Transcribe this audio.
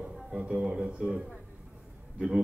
आता वाड्याचं.